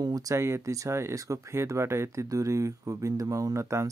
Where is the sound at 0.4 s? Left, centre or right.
Right.